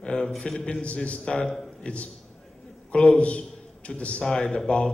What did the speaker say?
Philippines it's close to decide about.